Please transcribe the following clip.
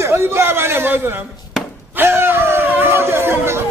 Oyibo.